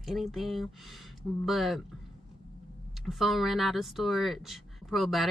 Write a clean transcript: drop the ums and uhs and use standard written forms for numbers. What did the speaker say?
Anything, but phone ran out of storage. Pro battery.